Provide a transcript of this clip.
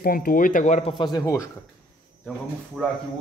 .8 agora para fazer rosca. Então vamos furar aqui o